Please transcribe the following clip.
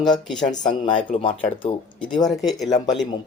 కిసాన్ సంఘ్ నాయకులు మాట్లాడుతూ ఇదివరకే ఎల్లంపల్లి ముంపు.